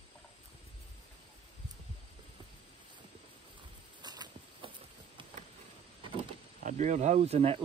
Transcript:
I drilled holes in that